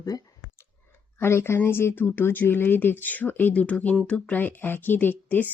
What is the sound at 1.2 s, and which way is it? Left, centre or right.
Speech, left.